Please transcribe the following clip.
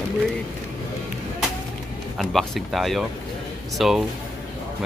Break. Unboxing tayo. So,